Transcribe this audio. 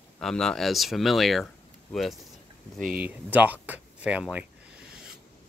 I'm not as familiar with the Dock family.